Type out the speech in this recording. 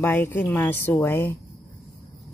ใบขึ้นมาสวย